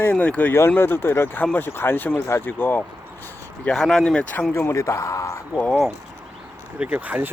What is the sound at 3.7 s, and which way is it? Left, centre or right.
Speech, centre.